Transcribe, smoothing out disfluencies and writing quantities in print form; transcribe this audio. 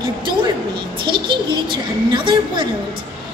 A doorway taking you to another world.